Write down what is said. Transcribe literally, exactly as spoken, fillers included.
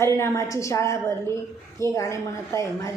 हरिनामाची शाळा भरली हे गाणे म्हणत आहे. माझे.